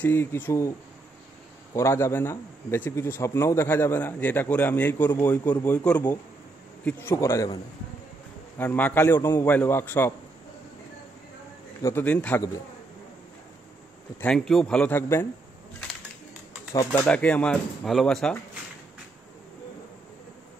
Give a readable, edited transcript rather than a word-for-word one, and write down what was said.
কিছু করা যাবে না, বেশি কিছু স্বপ্নও দেখা যাবে না যে এটা করে আমি এই করব, ওই করব, ওই করব, কিচ্ছু করা যাবে না। কারণ মা কালী অটোমোবাইল ওয়ার্কশপ যতদিন থাকবে। তো thank you, ভালো থাকবেন। সব দাদাকে আমার ভালোবাসা।